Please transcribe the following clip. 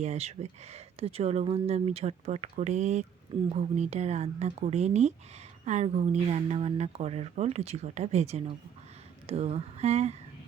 আসবে। তো চলো বন্ধু, আমি ঝটপট করে ঘুগনিটা রান্না করে নিই, আর ঘুগনি রান্না বান্না করার পর লুচি কটা ভেজে নেবো। তো হ্যাঁ।